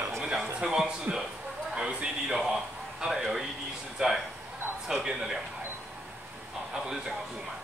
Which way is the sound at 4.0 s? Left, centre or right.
Centre.